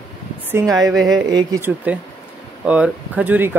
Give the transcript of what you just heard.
सिंग आए हुए हैं एक ही चूते और खजूरी का।